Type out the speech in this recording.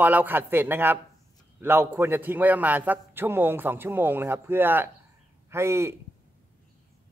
พอเราขัดเสร็จนะครับ เราควรจะทิ้งไว้ประมาณสักชั่วโมง2 ชั่วโมงนะครับ เพื่อ ให้